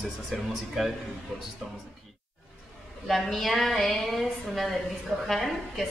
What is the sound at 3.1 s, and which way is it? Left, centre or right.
Speech, centre.